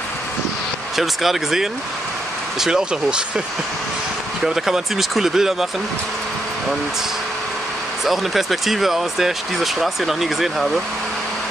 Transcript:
Ich habe das gerade gesehen. Ich will auch da hoch. Ich glaube, da kann man ziemlich coole Bilder machen. Und es ist auch eine Perspektive, aus der ich diese Straße hier noch nie gesehen habe.